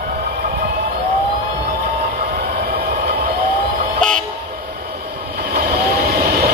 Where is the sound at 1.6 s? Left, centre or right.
Right.